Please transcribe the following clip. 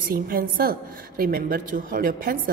Using pencil. Remember to hold your pencil.